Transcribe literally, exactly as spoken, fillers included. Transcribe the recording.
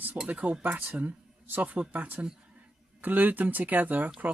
What they call batten, softwood batten, glued them together across.